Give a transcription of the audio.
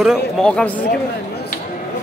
Oqam siznikimi?